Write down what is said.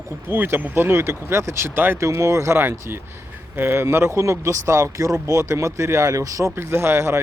Купують або плануєте купляти, читайте умови гарантії. На рахунок доставки, роботи, матеріалів, що підлягає гарантії.